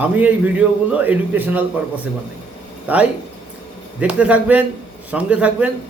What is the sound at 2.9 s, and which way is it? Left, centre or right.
A man's voice, centre.